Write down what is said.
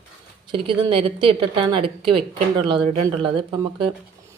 ശരിക്കും ഇത് നിരത്തി ഇട്ടിട്ടാണ് അടുക്കി വെക്കേണ്ടുള്ളത്, ഇടേണ്ടുള്ളത്. ഇപ്പം നമുക്ക്